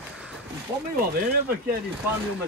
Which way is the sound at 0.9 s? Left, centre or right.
Right.